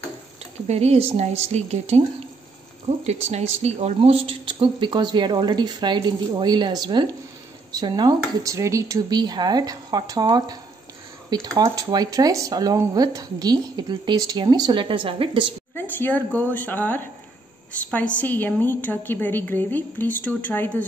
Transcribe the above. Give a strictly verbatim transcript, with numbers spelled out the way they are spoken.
Turkey berry is nicely getting cooked. It's nicely almost cooked because we had already fried in the oil as well. So now it's ready to be had hot hot with hot white rice along with ghee. It will taste yummy. So let us have it displayed. Friends, here goes our spicy yummy turkey berry gravy. Please do try this.